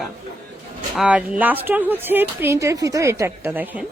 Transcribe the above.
আর last one হচ্ছে প্রিন্টের ভিতর এটা একটা দেখেন।